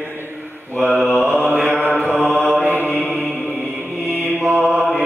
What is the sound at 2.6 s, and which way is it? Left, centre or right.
Mantra, right.